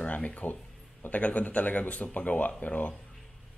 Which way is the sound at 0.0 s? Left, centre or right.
Left.